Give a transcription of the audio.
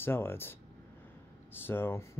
sell it. So,